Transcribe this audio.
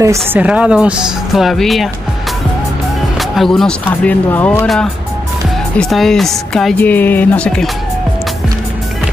Cerrados todavía, algunos abriendo ahora. Esta es calle no sé qué.